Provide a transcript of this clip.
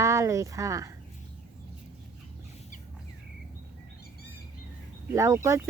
เลยค่ะ เราก็จ